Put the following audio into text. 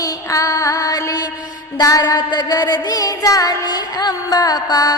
आली, दारात गर्दी झाली अंबा.